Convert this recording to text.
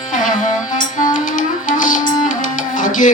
আগে।